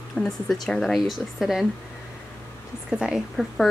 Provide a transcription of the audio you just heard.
And this is the chair that I usually sit in, just because I prefer